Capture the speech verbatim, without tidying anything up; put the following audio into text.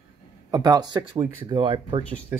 About six weeks ago, I purchased this.